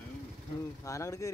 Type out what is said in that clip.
ആന അങ്ങോട്ട് കയറി.